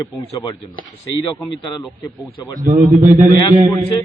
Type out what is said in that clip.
পৌঁছাবার জন্য। সেই রকমই তারা লক্ষ্যে পৌঁছাবার জন্য প্রয়াস করছে।